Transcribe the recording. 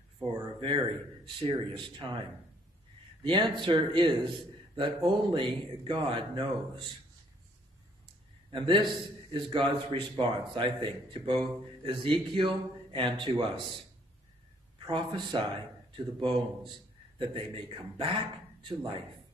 for a very serious time? The answer is that only God knows. And this is God's response, I think, to both Ezekiel and to us. Prophesy to the bones that they may come back to life.